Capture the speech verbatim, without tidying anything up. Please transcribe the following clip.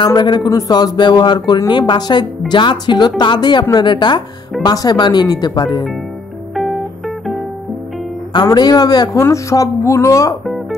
আমরা এখানে কোনো সস ব্যবহার করিনি, বাসায় যা ছিল তা দিয়ে আপনারা এটা বাসায় বানিয়ে নিতে পারেন। আমরা এইভাবে এখন সবগুলো।